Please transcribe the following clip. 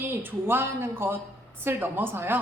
좋아하는 것을 넘어서요.